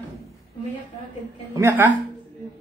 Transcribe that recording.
Umiyak ka agad kanina. Umiyak ka?